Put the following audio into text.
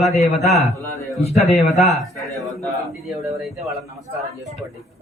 దేవత ఇష్టదేవత. ఇంటి దేవుడు ఎవరైతే వాళ్ళని నమస్కారం చేసుకోండి.